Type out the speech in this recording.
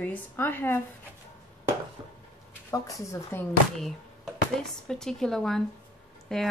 I have boxes of things here. This particular one, they